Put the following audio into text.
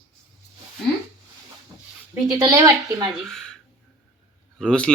हं? भीती तर लय वाटते माझी. रुसलं.